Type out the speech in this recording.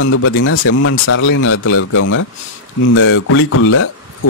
வந்து பார்த்திங்கன்னா செம்மண் சரளை நிலத்தில் இருக்கவங்க இந்த குழிக்குள்ள.